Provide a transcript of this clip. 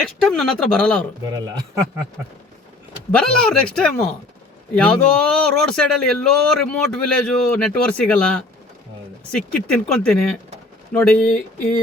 Next time ನನ್ನ ಹತ್ರ ಬರಲ್ಲ ಅವರು. ಬರಲ್ಲ. ಬರಲ್ಲ ಅವ್ರು ನೆಕ್ಸ್ಟ್ ಟೈಮು. ಯಾವುದೋ ರೋಡ್ ಸೈಡಲ್ಲಿ ಎಲ್ಲೋ remote village, network ಸಿಗಲ್ಲ. ಸಿಕ್ಕಿದ್ದು ತಿನ್ಕೊಂತೀನಿ ನೋಡಿ. ಈ.